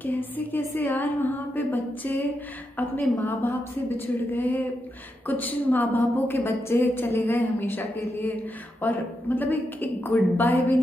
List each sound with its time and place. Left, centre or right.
0.0 s a woman's voice: left
10.3 s a woman's voice: left